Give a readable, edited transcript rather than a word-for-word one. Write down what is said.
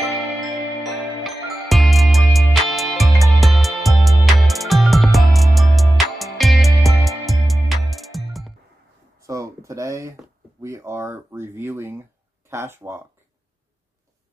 So today we are reviewing Cashwalk.